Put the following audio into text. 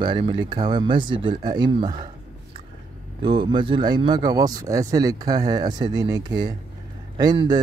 बारे में लिखा हुआ है मस्जिद अल-अइम्मा। तो मस्जिद अल-अइम्मा का वस्फ़ ऐसे लिखा है असदी ने कि इंद।